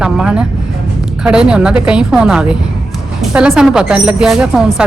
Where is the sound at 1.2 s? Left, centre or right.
Centre.